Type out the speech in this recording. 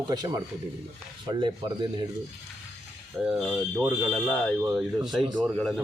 ಅವಕಾಶ ಮಾಡಿಕೊಟ್ಟಿದ್ದೀವಿ. ಸೊಳ್ಳೆ ಪರದೆಯಿಂದ ಹಿಡಿದು ಡೋರ್ಗಳೆಲ್ಲ ಇವಾಗ ಇದು ಸೈಡ್ ಡೋರ್ಗಳನ್ನು.